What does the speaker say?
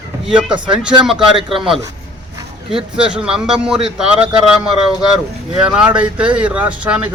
ఈ యొక్క సంక్షేమ కార్యక్రమాలు కీర్తిశేషులు నందమూరి తారక రామారావు గారు ఏనాడైతే ఈ రాష్ట్రానికి